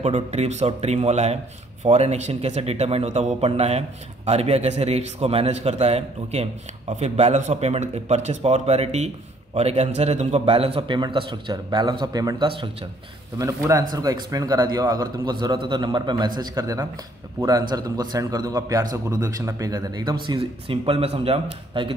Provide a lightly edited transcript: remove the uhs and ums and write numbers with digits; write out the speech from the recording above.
पढ़ो, ट्रिप्स और ट्रिम वाला है। फॉरेन एक्सचेंज कैसे डिटरमाइन होता है वो पढ़ना है। आरबीआई कैसे रेट्स को मैनेज करता है, ओके। और फिर balance of payment, purchase power parity, और एक आंसर है तुमको balance of payment का structure, balance of payment का स्ट्रक्चर। तो मैंने पूरा आंसर को एक्सप्लेन करा दिया। अगर तुमको ज़रूरत हो तो नंबर पे मैसेज कर देना, मैं पूरा आंसर तुमको सेंड कर दूंगा। प्यार से गुरु दक्षिणा पे कर देना। एकदम सिंपल में समझाऊँ ताकि।